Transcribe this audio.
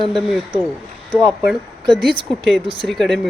आनंद मिळतो तो आपण कधीच कुठे दुसरीकडे.